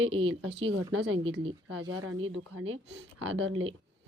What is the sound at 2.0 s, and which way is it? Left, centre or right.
Speech, right.